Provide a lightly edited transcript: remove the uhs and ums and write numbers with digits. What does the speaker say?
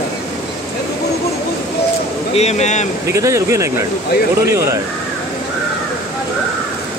रुकिए मैम, निकेता जी रुकिए ना एक मिनट, फोटो नहीं हो रहा है।